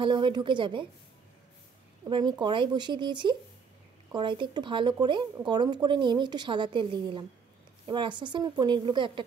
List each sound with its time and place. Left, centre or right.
0.0 s speech: centre
2.0 s speech: centre